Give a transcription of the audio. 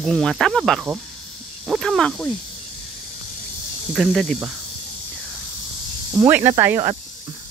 Mugunghwa. Tama ba ako? Oo, tama ako eh. Ganda, di ba? Umuwi na tayo at